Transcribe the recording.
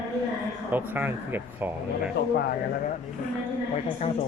โต๊ะข้างที่เก็บของเลยนะ โซฟาไงแล้วก็อันนี้ไว้ข้างๆโซ